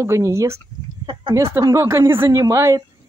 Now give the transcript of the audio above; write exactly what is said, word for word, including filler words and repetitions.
Много не ест, места много не занимает.